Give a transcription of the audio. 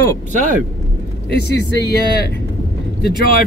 So this is the drive.